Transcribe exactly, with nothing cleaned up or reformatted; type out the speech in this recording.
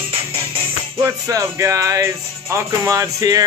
What's up, guys? Aquamods here.